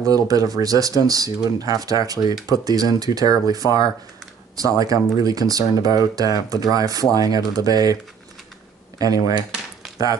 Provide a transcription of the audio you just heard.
A little bit of resistance. You wouldn't have to actually put these in too terribly far. It's not like I'm really concerned about the drive flying out of the bay. Anyway, that.